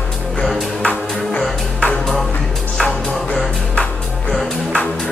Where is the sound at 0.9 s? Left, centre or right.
Left.